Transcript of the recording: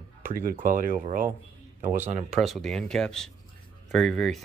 Pretty good quality overall. I was unimpressed with the end caps. Very, very